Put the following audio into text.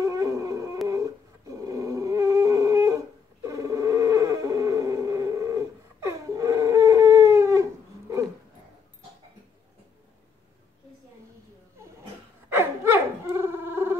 Casey, I need you over here.